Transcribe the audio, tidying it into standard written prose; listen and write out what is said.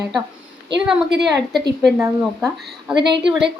കേട്ടോ. ഇനി നമുക്കിത് അടുത്ത ടിപ്പ് എന്താണെന്ന് നോക്കാം. അതിനായിട്ട് ഇവിടെ